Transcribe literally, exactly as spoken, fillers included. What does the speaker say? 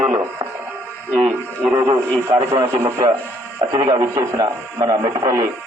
ఈ ఈరోజు ఈ కార్యక్రమానికి ముఖ్య అతిథిగా విచ్చేసిన మన మెట్పల్లి.